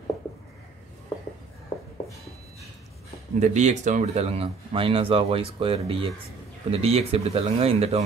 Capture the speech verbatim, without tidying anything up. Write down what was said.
இந்த dx term இப்படி தள்ளுங்க, minus of y square dx. இப்போ இந்த டிஎக்ஸ் எப்படி தள்ளுங்க, இந்த டேர்ம்.